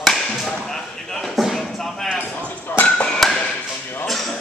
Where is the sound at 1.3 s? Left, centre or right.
Centre.